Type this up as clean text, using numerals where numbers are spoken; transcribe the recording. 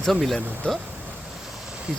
मिलन होतं की.